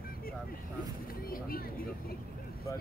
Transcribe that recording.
Some videos. But.